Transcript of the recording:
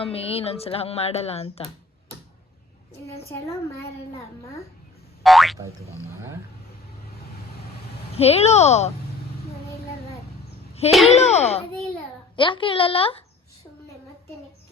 Mummy, ಇನ್ನೊಂದ್ಸಲ ಹಂಗೆ ಮಾಡಲ್ಲ ಅಂತ. ಇನ್ನೊಂದ್ಸಲ ಮಾಡಲ್ಲ ಅಮ್ಮ. ತಪ್ಪಾಯ್ತು ಮಾಮ. ಹೇಳು. ಮನೇಲ. ಹೇಳು. ಅದೇ ಇಲ್ಲ. ಯಾಕೆ ಹೇಳಲ್ಲ? ಸುಮ್ಮನೆ ಮತ್ತೆ.